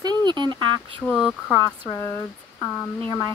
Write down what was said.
Seeing an actual crossroads near my